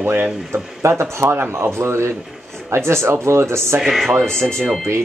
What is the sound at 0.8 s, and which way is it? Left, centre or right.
Speech, right.